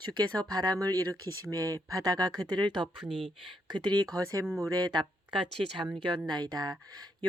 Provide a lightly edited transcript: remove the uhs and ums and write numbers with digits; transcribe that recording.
주께서 바람을 일으키심에 바다가 그들을 덮으니 그들이 거센 물에 납같이 잠겼나이다.